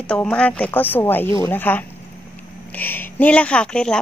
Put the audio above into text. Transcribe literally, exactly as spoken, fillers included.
โตมากแต่ก็สวยอยู่นะคะ นี่แหละค่ะเคล็ดลับ